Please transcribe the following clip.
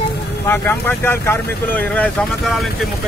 మా గ్రామ పంచాయతీ కార్మికులు 25 సంవత్సరాల నుంచి 30